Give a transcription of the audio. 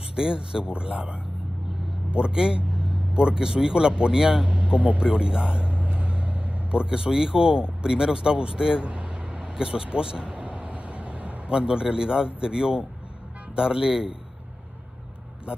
Usted se burlaba. ¿Por qué? Porque su hijo la ponía como prioridad. Porque su hijo primero estaba usted que su esposa, cuando en realidad debió darle la